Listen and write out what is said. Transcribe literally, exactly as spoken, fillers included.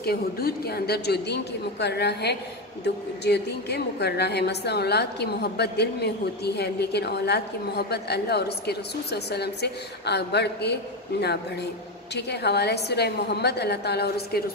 के हुदूद के अंदर जो दीन के मुकर्रर है, जो दीन के मुकर्रर है। मसलन औलाद की मोहब्बत दिल में होती है, लेकिन औलाद की मोहब्बत अल्लाह और उसके रसूल सल्लल्लाहु अलैहि वसल्लम से बढ़ के ना बढ़े। ठीक है। हवाला सूरह मोहम्मद, अल्लाह ताला और उसके।